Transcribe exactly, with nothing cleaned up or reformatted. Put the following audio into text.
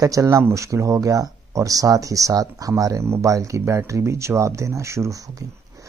का चलना मुश्किल हो गया और साथ ही साथ हमारे मोबाइल की बैटरी भी जवाब देना शुरू हो गई।